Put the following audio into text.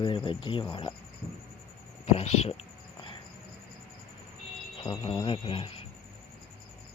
Bajji, vada fresh, super ఉంది friends.